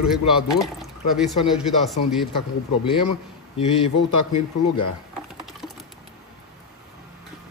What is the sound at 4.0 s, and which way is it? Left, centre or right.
Speech, left.